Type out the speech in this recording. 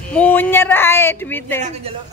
Munyer ae duwite.